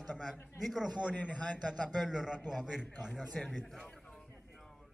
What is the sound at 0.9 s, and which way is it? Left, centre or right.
Speech, left.